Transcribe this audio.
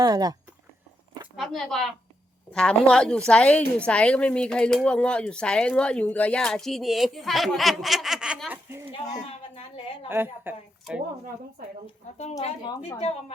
ล่ะ พักเหนื่อยกว่า ถามเงาะอยู่ไสอยู่ไสก็ไม่มีใครรู้ว่าเงาะอยู่ไสเงาะอยู่กับย่าอาชีนี่เอง กินข้าวก่อนนะ เจ้าเอามาวันนั้นแหละเราไม่ได้เอาไป โอ้เราต้องใส่รองเท้า เราต้องลองท้องก่อน ที่เจ้าเอามา